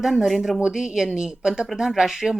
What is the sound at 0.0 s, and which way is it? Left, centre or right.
Speech, centre.